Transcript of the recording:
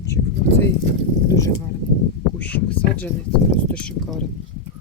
Цей дуже гарний кущик, саджанець просто шикарний.